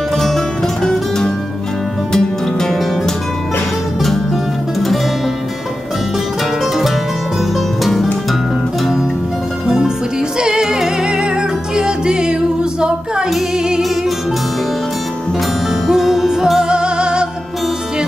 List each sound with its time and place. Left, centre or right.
2.1 s music: centre
7.8 s music: centre
10.4 s music: centre
15.9 s music: centre